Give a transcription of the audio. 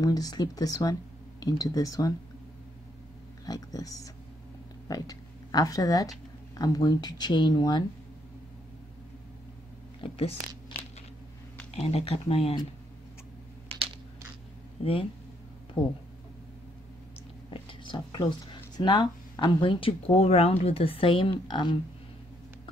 I'm going to slip this one into this one like this. Right, after that I'm going to chain one like this, and I cut my yarn, then pull. Right, so I've closed. So now I'm going to go around with the same.